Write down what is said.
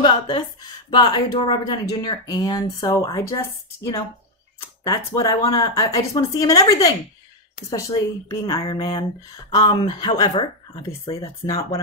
About this, but I adore Robert Downey Jr. And so I just, you know, that's what I want to, I just want to see him in everything, especially being Iron Man. However, obviously that's not what